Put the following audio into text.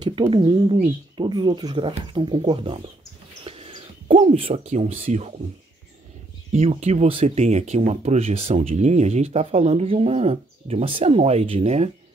Que todo mundo, todos os outros gráficos estão concordando. Como isso aqui é um círculo e o que você tem aqui é uma projeção de linha, a gente está falando de uma senoide, né?